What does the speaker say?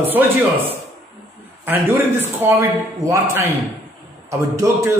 Soldiers. And during this COVID wartime, our doctors.